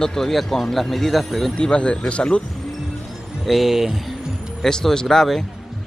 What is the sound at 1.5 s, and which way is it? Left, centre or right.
Speech, centre.